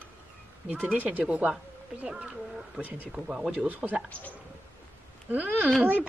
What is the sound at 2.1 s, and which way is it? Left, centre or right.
Speech, centre.